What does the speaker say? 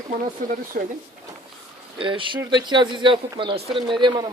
Manastırları söyleyeyim. Şuradaki Aziz Yakup Manastırı, Meryem Ana.